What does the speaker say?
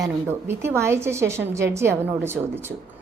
വിധി വായിച്ച ശേഷം ജഡ്ജി അവനോട് ചോദിച്ചു.